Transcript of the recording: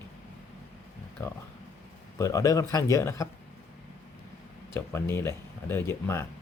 ก็เปิดออเดอร์ค่อนข้างเยอะนะครับ จบวันนี้เลยออเดอร์เยอะมาก